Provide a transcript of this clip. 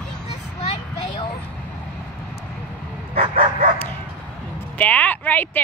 Think the sled failed? That right there.